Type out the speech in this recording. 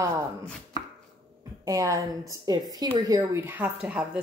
And if he were here, we'd have to have this.